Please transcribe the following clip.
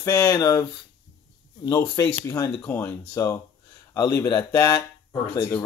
Fan of no face behind the coin, so I'll leave it at that. Play the